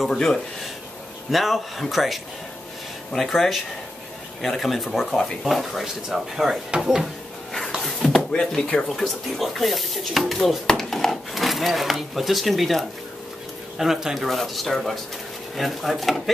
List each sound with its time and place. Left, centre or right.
1.3 s speech: centre
7.8 s door: centre
8.2 s drawer open or close: left
8.5 s speech: centre
8.8 s speech: centre
13.7 s speech: centre